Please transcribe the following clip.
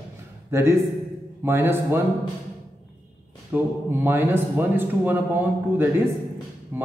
That is -1, तो -1 is to 1 upon 2, that is.